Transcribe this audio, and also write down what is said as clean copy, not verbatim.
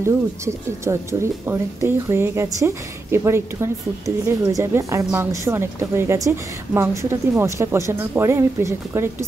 আলু উচ্ছের এই চচ্চড়ি অনেকটাই হয়ে গেছে, এবার একটুখানি ফুটতে দিলে হয়ে যাবে। আর মাংস অনেকটা হয়ে গেছে। মাংসটাতে মশলা কষানোর পরে আমি প্রেশার কুকারে একটু